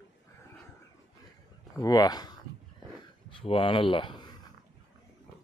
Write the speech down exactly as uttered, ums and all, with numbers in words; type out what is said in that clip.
वाह, सुभान अल्लाह।